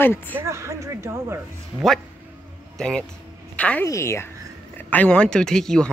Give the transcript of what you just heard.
They're $100. What? Dang it. Hi. I want to take you home.